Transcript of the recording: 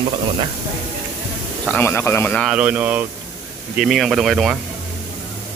Kal·na man·a. Cha·na man·a, kal·na man·a, aro ino gaming-rangba donga, donga.